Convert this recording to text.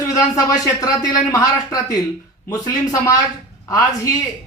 विधानसभा क्षेत्रातील आणि महाराष्ट्रातील मुस्लिम समाज आजही.